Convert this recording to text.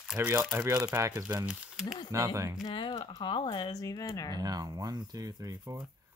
Every other pack has been nothing. No holos even. Or yeah, 1, 2, 3, 4.